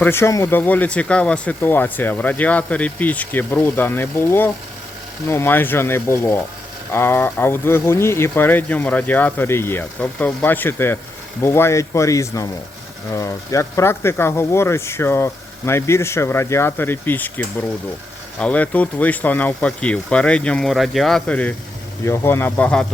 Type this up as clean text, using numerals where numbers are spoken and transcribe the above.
Причому доволі цікава ситуація. В радіаторі пічки бруда не було, ну майже не було. А в двигуні і передньому радіаторі є. Тобто, бачите, буває по-різному. Як практика говорить, що найбільше в радіаторі пічки бруду. Але тут вийшло навпаки. В передньому радіаторі його набагато.